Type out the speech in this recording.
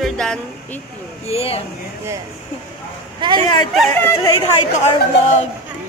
Than eating. Yeah. Yeah. Say hi to our vlog.